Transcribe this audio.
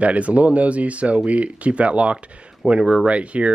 That is a little nosy, so we keep that locked when we're right here.